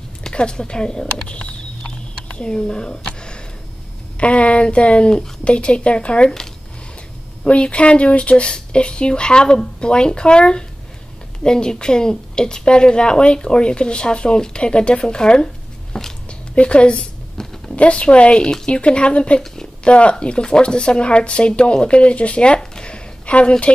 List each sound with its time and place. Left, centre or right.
0.2 s speech: centre
3.1 s a sound: centre
4.2 s speech: left
7.4 s a woman's voice: left
16.5 s a sound: left
17.7 s speech: left
19.4 s speech: centre